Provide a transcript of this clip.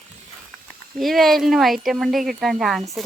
ഈ വെയിലിന് vitamin D കിട്ടാൻ ചാൻസ്.